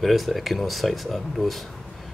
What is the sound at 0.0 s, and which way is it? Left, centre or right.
Speech, centre.